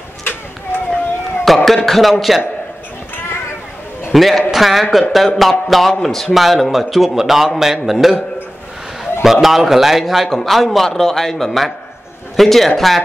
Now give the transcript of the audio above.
ក៏គិតក្នុងចិត្ត អ្នកថាគិតទៅ10ដងមិនស្មើនឹងមកជួបម្ដងមែន។ មនុស្សមកដល់កន្លែងហើយកុំឲ្យមាត់រកឯងមួយម៉ាត់ ហើយជាថា។